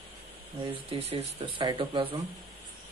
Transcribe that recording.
Guys, this is the cytoplasm.